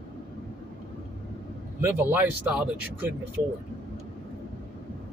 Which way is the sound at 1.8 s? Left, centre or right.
Centre.